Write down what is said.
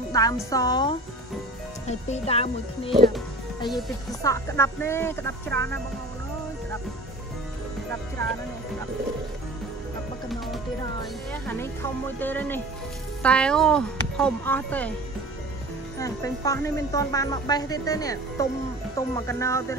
ដើមសហើយពីរដើមមួយគ្នាហើយនិយាយពីសក់ក្តាប់នេះក្តាប់ច្រើនណាស់បងប្អូនអើយក្តាប់ច្រើនណាស់នេះក្តាប់បកណោទៀតហើយអានេះធំមួយទៀតនេះតែអូធំអស់ទេពេញប៉ោះនេះមិនទាន់បានមកបេះទៀតទេនេះទុំមកកណោទៀត។